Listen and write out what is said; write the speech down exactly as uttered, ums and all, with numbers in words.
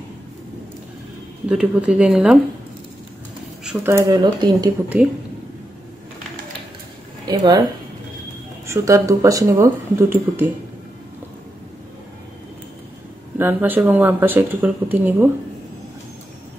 দুটি পুঁতি দিয়ে নিলাম, সুতায় রইল তিনটি পুঁতি। এবার সুতার দুপাশে নেব দুটি পুঁতি, ডান পাশে এবং বাম পাশে একটি করে পুঁতি নিব।